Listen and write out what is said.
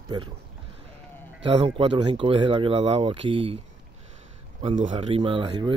Perro. Ya son 4 o 5 veces la que le ha dado aquí cuando se arrima a la ciruela.